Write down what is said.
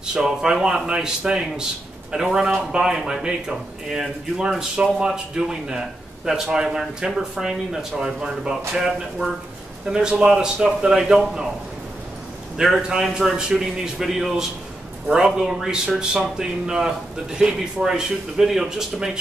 So if I want nice things, I don't run out and buy them, I make them. And you learn so much doing that. That's how I learned timber framing, that's how I've learned about cabinet work, and there's a lot of stuff that I don't know. There are times where I'm shooting these videos where I'll go and research something the day before I shoot the video just to make